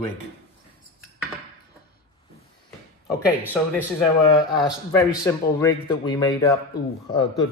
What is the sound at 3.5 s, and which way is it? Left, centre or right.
Speech, centre.